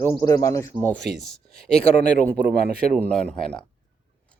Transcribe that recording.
রংপুরের মানুষ মফিজ, এই কারণে রংপুরের মানুষের উন্নয়ন হয় না।